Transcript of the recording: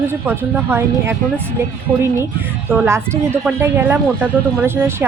কিছু পছন্দ হয়নি, এখনও সিলেক্ট করিনি। তো লাস্টে যে দোকানটায় গেলাম ওটা তো তোমাদের সাথে শেয়ার।